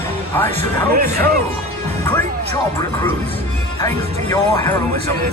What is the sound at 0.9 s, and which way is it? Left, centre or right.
Speech, right.